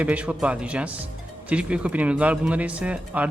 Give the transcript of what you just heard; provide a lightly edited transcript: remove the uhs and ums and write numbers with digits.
5 volt bağlayacağız. Trig ve echo pinimiz var. Bunları ise.